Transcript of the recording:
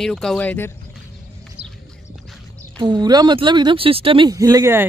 रुका हुआ है इधर पूरा, मतलब एकदम सिस्टम ही हिल गया है।